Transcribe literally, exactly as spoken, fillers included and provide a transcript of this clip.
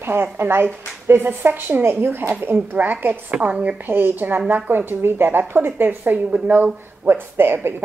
Path, and I there's a section that you have in brackets on your page, and I'm not going to read that. I put it there so you would know what's there, but you're